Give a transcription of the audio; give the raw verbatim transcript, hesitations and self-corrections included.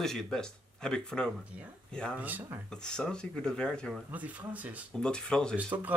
Is hij het best. Heb ik vernomen. Ja? Ja. Bizar. Dat is zo ziek hoe dat werkt, jongen. Omdat hij Frans is. Omdat hij Frans is. Stokbrood.